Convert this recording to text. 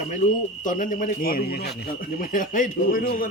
ไม่รู้ตอนนั้นยังไม่ได้ขอดู นี่นะครับ ยังไม่ได้ให้ดู ไม่รู้กัน